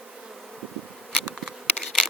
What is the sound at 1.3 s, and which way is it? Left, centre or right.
Insect, centre.